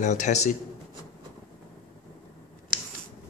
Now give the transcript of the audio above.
Now test it.